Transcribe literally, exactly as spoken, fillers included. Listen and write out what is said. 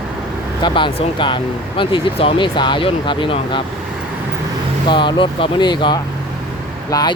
กลับบ้านสงกรานต์วันที่ สิบสอง เมษายนครับพี่น้องครับ ก็รถก็มื้อนี้ก็ หลาย